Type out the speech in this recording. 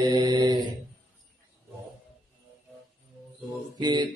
Sukhito.